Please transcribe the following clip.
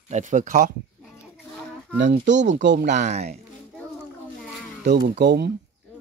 ដែលធ្វើខុសនឹងទូបង្គំដែរទូបង្គំ។